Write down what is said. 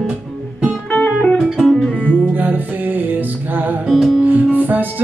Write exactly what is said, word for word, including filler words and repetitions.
You got a fast car, faster.